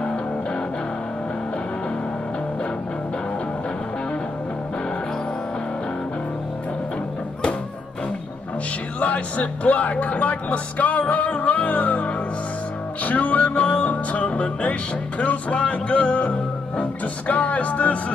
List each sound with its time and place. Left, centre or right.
9.0 s music: left